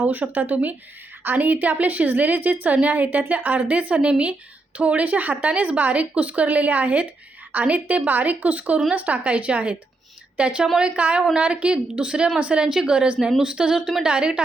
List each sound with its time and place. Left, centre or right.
0.0 s a woman's voice: right; by 14.4 s centre